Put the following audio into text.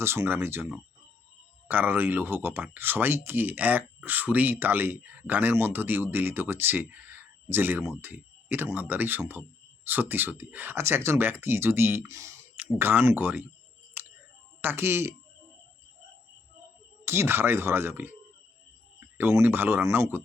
সংগ্রামের জন্য কারার ওই লৌহ কপাট সবাইকে এক সুরেই তালে গানের মধ্য দিয়ে উদ্বেলিত করছে জেলের মধ্যে। এটা ওনার দ্বারাই সম্ভব, সত্যি সত্যি। আচ্ছা, একজন ব্যক্তি যদি গান করে তাকে কী ধারায় ধরা যাবে? এবং উনি ভালো রান্নাও করতেন।